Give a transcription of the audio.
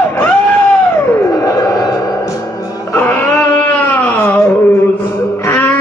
House.